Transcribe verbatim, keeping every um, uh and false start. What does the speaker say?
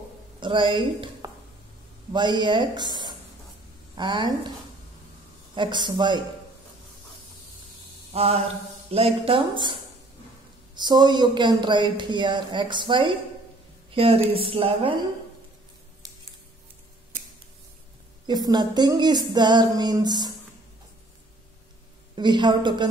Write Y X and X Y are like terms. So you can write here X Y, here is eleven. If nothing is there means we have to